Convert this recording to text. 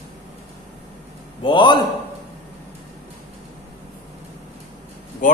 বল।